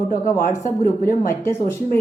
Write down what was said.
ഒക്കെ വാട്സപ്പ് ഗ്രൂപ്പിലും മറ്റ് സോഷ്യൽ